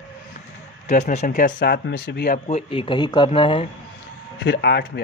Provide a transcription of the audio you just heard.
प्रश्न संख्या 7 में से भी आपको एक ही करना है। फिर 8 में।